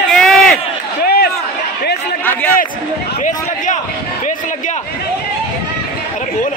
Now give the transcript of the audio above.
Face लग गया, face लग गया, फेस लग गया। अरे बोल।